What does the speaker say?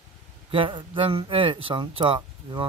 Get them hits on top. You want.